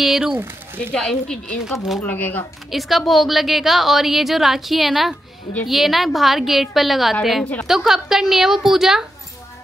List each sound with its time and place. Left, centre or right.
0.0 s speech: centre
0.9 s speech: centre
2.0 s speech: left
2.7 s a woman's voice: centre